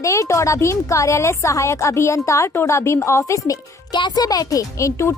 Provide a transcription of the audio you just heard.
टोडाभीम कार्यालय सहायक अभियंता टोडाभीम ऑफिस में कैसे बैठे इन टूटे।